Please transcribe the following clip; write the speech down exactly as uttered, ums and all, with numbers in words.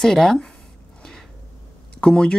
Como yo